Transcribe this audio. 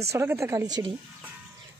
சொடக்கு தக்காளி செடி.